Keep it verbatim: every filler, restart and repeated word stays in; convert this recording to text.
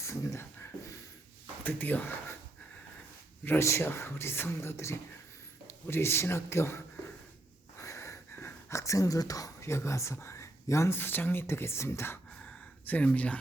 습니다. 드디어 러시아 우리 성도들이, 우리 신학교 학생들도 여기 와서 연수장이 되겠습니다. 선생님이랑.